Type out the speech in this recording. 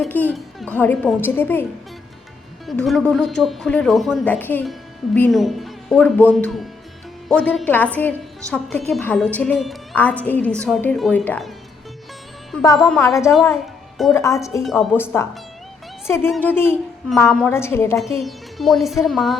কি ঘরে পৌঁছে দেবে? ঢুলুঢুলু চোখ খুলে রোহন দেখে বিনু, ওর বন্ধু, ওদের ক্লাসের সবথেকে ভালো ছেলে, আজ এই রিসর্টের ওয়েটার। বাবা মারা যাওয়ায় ওর আজ এই অবস্থা। সেদিন যদি মা মরা ছেলেটাকে মনীষের মা।